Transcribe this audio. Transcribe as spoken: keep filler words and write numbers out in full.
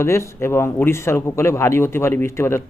এবং উড়িষ্যার উপকূলে ভারী অতি ভারী বৃষ্টিপাতের।